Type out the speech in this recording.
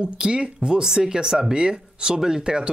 O que você quer saber sobre a literatura?